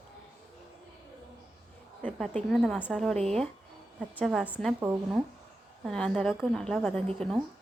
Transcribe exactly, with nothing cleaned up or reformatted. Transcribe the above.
இது பார்த்திங்கன்னா இந்த மசாலாவுடைய பச்சை வாசனை போகணும். அந்த அளவுக்கு நல்லா வதங்கிக்கணும்.